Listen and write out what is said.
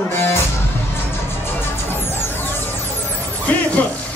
People.